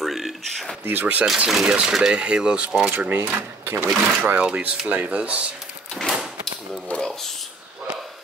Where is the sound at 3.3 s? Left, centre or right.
Right.